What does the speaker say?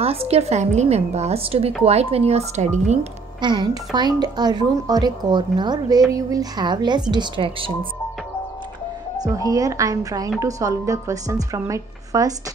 Ask your family members to be quiet when you are studying and find a room or a corner where you will have less distractions. So here I am trying to solve the questions from my first